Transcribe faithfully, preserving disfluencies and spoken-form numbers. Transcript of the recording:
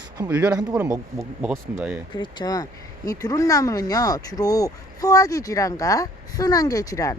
한 번, 일 년에 한두 번은 먹, 먹, 먹었습니다. 예. 그렇죠. 이 두릅나무는요, 주로 소화기 질환과 순환계 질환,